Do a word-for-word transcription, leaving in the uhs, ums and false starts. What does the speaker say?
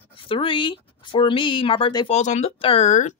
three for me. My birthday falls on the third.